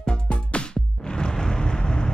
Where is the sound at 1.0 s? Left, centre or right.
Left.